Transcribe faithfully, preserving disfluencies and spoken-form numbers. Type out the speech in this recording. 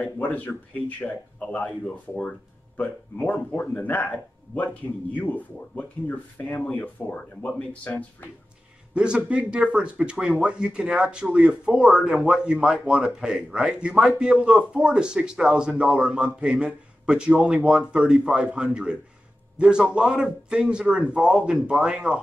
What does your paycheck allow you to afford? But more important than that, what can you afford? What can your family afford? And what makes sense for you? There's a big difference between what you can actually afford and what you might want to pay, right? You might be able to afford a six thousand dollars a month payment, but you only want thirty-five hundred dollars. There's a lot of things that are involved in buying a